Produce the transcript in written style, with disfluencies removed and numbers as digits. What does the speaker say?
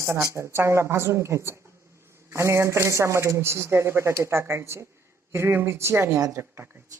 आपल्याला चांगला भाजून घ्यायचा आहे आणि नंतर ह्याच्यामध्ये हे शिजलेले बटाटे टाकायचे, हिरवी मिरची आणि अद्रक टाकायची.